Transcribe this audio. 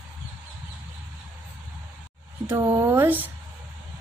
Those.